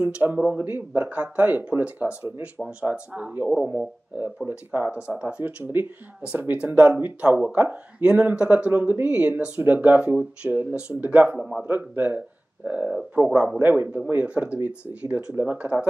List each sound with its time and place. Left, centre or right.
0.0 s speech: right